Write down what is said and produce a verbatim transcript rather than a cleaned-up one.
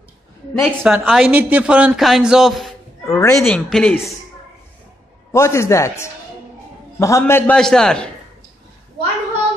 Next one, I need different kinds of reading, please. What is that? Muhammed Başlar. One whole.